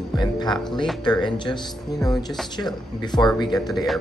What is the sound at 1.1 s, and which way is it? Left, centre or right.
Speech, centre.